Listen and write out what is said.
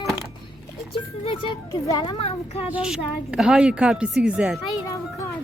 İkisi de çok güzel ama avokado daha güzel. Hayır, kalplisi güzel. Hayır, avokado.